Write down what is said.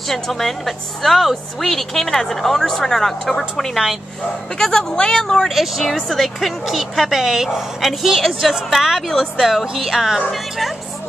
Gentleman, but so sweet. He came in as an owner surrender on October 29th because of landlord issues, so they couldn't keep Pepe. And he is just fabulous, though. He